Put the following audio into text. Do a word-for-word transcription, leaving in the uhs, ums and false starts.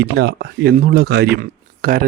ഇല്ല എന്നുള്ള കാര്യം കര.